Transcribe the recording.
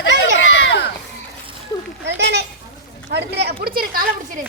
அடுத்து புடிச்சிரு, காலை புடிச்சிரு.